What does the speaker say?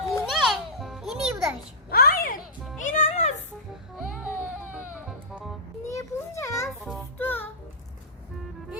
İğne. İğne bu da. Hayır. İnanmaz. İğne yapılınca hemen sustu.